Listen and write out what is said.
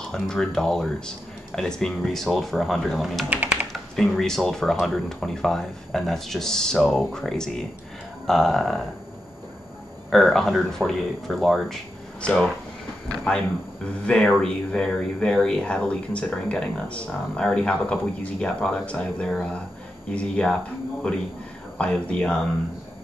$100, and it's being resold for 100. It's being resold for 125, and that's just so crazy. Or 148 for large. So I'm very, very, very heavily considering getting this. I already have a couple Yeezy Gap products. I have their Yeezy Gap hoodie. I have the